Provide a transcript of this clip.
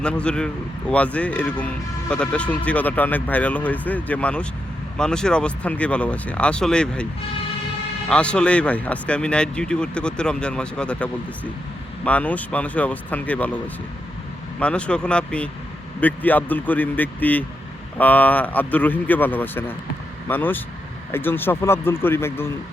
আদনান হুজুরের ওয়াজে এরকম কথাটা শুনছি, কথাটা অনেক ভাইরাল হয়েছে যে মানুষ মানুষের অবস্থানকে ভালোবাসে। আসলেই ভাই, আসলেই ভাই, আজকে আমি নাইট ডিউটি করতে করতে রমজান মাসে কথাটা বলতেছি। মানুষ মানুষের অবস্থানকে ভালোবাসে। মানুষ কখনো আপনি ব্যক্তি আব্দুল করিম, ব্যক্তি আব্দুর রহিমকে ভালোবাসে না। মানুষ একজন সফল আব্দুল করিম, একজন